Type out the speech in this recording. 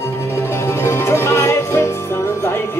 From my twin sons I